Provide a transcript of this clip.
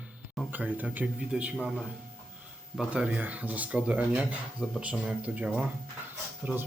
Ok, tak jak widać, mamy baterię ze Skody Enyaq. Zobaczymy, jak to działa.